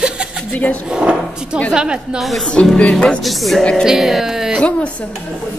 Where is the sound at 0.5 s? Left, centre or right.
Left.